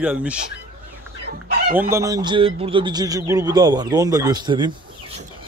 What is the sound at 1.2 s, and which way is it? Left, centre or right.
Chicken, right.